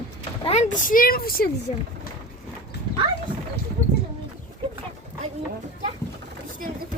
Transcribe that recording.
Ben dişlerimi fırçalayacağım. Aa, dişlerimi fırçalamayı. Gel. Ay, unuttuk, gel. Dişlerimizi.